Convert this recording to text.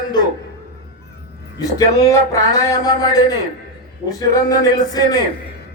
ಎಂದು ಇಷ್ಟೆಲ್ಲ ಪ್ರಾಣಾಯಾಮ ಮಾಡೀನಿ, ಉಸಿರನ್ನ ನಿಲ್ಲಿಸೀನಿ.